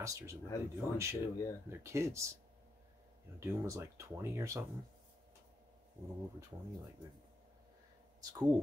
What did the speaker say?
Masters at what they do and shit. Too, yeah. And they're kids. You know, Doom was like 20 or something. A little over 20. Like, it's cool.